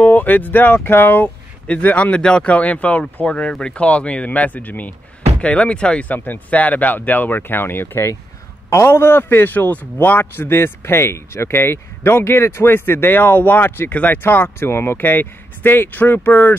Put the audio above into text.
It's Delco. I'm the Delco info reporter. Everybody calls me and messages me. Okay, let me tell you something sad about Delaware County, okay? All the officials watch this page, okay? Don't get it twisted. They all watch it because I talk to them, okay? State troopers,